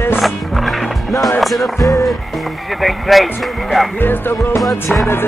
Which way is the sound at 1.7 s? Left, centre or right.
Left.